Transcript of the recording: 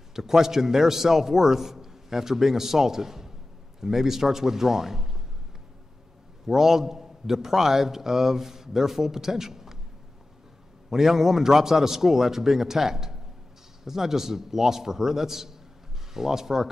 To question their self-worth after being assaulted and maybe starts withdrawing. We're all deprived of their full potential. When a young woman drops out of school after being attacked, it's not just a loss for her, that's a loss for our